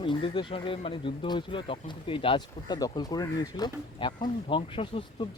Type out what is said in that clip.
ইংরেজদের সঙ্গে মানে যুদ্ধ হয়েছিল, তখন কিন্তু এই রাজফোর্টটা দখল করে নিয়েছিল। এখন ধ্বংসস্তূপ।